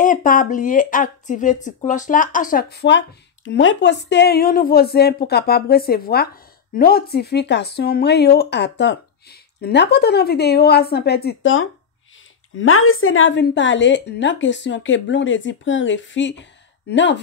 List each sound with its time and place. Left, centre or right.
0.0 s a woman's voice: left